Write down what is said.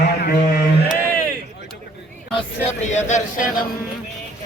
ప్రియదర్శనం.